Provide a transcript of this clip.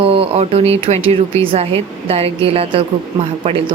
ऑटोनी 20 rupees आहेत. Direct गेला तर खूप महाग पडेल.